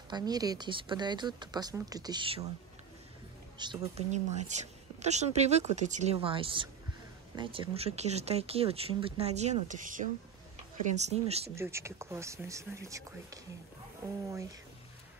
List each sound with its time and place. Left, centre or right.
0.1 s speech: centre
3.5 s speech: centre
11.5 s speech: centre